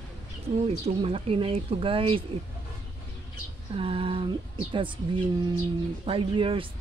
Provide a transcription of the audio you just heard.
Oh, ito malaki na ito, guys. It has been 5 years.